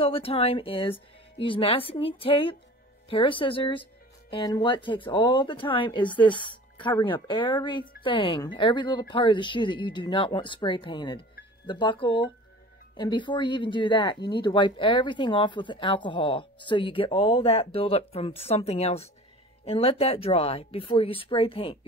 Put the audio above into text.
All the time is use masking tape, pair of scissors, and what takes all the time is this covering up everything, every little part of the shoe that you do not want spray painted. The buckle, and before you even do that, you need to wipe everything off with alcohol so you get all that buildup from something else and let that dry before you spray paint.